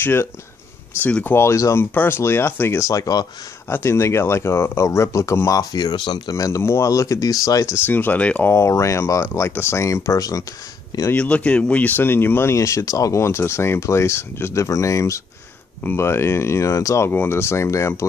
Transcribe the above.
Shit. See the qualities of them. Personally, I think it's like I think they got like a replica mafia or something, man. The more I look at these sites, it seems like they all ran by like the same person. You know, you look at where you're sending your money and shit, it's all going to the same place, just different names. But, you know, it's all going to the same damn place.